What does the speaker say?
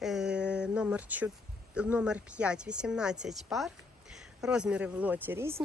Номер 5, 18 пар. Розміри в лоті різні.